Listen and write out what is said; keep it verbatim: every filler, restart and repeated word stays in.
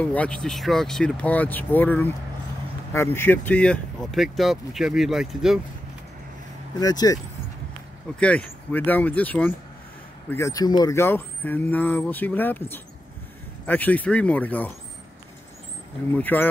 Watch this truck, see the parts, order them, have them shipped to you or picked up, whichever you'd like to do. And that's it. Okay, we're done with this one. We got two more to go, and uh, we'll see what happens. Actually, three more to go. And we'll try.